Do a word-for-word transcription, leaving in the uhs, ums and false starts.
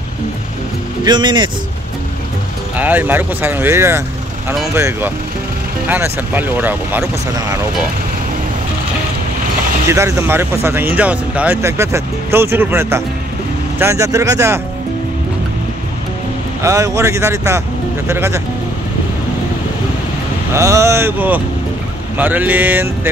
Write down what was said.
Few minutes. 아이, 마르코 사장 왜 이래 안 오는 거야 이거. 안에서는 빨리 오라고 마르코 사장 안 오고. 기다리던 마르코 사장 인자 왔습니다. 아이, 땡볕에 더워 죽을 뻔했다. 자, 이제 들어가자. 아이, 오래 기다렸다. 이제 들어가자. 아이고, 마를린.